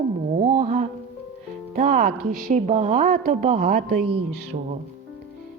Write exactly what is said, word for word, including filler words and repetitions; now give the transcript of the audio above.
Допомога. Так, і ще й багато-багато іншого.